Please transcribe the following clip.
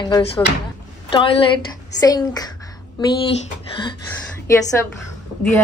Hangers वगैरह, toilet, sink, मी, ये सब दिया।